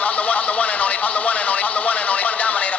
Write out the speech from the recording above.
I'm the one, I'm the one and only, I'm the one and only, I'm the one and only, one dominator.